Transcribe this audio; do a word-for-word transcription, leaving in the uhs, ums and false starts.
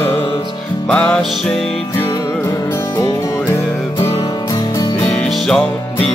My Savior forever. He sought me.